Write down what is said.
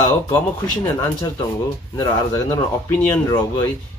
O kwbangma question and answer tongo, norok aro jaga norok opinion rogwi.